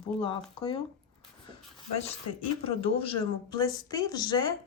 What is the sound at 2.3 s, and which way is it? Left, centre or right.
Speech, left.